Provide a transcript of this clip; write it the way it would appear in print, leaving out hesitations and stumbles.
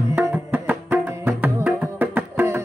(no speech)